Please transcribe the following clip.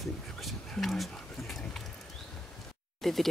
The video.